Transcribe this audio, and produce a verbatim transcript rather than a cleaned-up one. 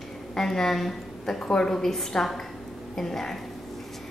And then the cord will be stuck in there.